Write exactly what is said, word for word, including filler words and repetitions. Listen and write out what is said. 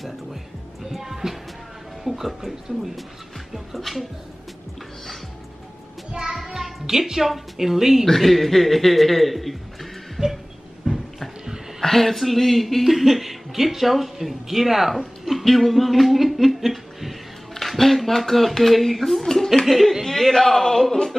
Out the way. Who cupcakes them is? Your cupcakes? Get your and leave. I had to leave. Get your and get out. You alone. Pack my cupcakes. And get off.